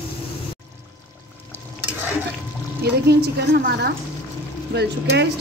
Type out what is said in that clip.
ये देखें चिकन हमारा गल चुका है। इस